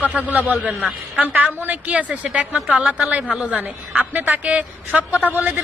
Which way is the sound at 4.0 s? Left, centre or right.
Right.